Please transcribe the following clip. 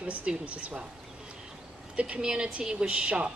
A student as well. The community was shocked.